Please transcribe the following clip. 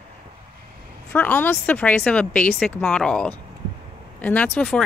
For almost the price of a basic model. And that's before